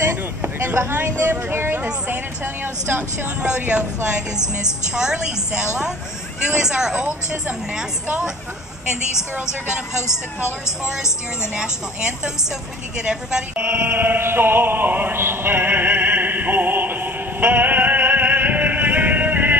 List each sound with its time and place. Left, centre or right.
0.4 s speech: right
3.4 s a woman's voice: centre
4.9 s a woman's voice: centre
13.0 s a woman's voice: centre
13.6 s music: right